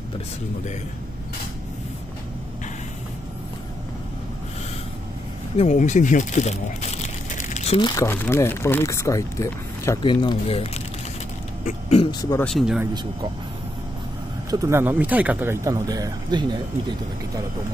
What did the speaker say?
ったりするので、でもお店によってだな。スニッカーズがね、これもいくつか入って100円なので、素晴らしいんじゃないでしょうか。ちょっとね、見たい方がいたので、ぜひね、見ていただけたらと思います。